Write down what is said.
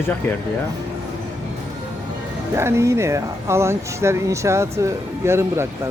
Yerdi ya. Yani yine alan kişiler inşaatı yarım bıraktılar.